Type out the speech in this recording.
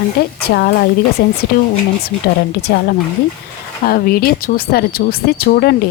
అంటే చాలా ఇదిగా సెన్సిటివ్ ఉమెన్స్ ఉంటారండి చాలామంది. ఆ వీడియో చూస్తారు, చూస్తే చూడండి.